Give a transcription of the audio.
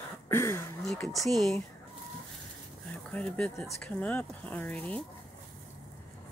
As you can see, I have quite a bit that's come up already.